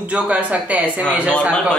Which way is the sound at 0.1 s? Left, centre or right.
Centre.